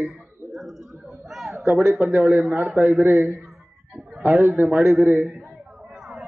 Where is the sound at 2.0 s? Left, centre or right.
Right.